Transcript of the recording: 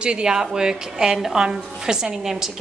Do the artwork and I'm presenting them together.